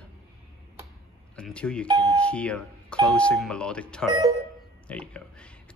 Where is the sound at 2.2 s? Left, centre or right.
Centre.